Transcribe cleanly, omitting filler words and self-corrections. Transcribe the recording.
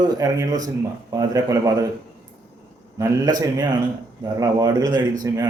ഇറങ്ങിയുള്ള cinema പാതിര കൊലപാതകം നല്ല സിനിമയാണ്. ധാരാളം അവാർഡുകൾ നേടിയ സിനിമയാണ്.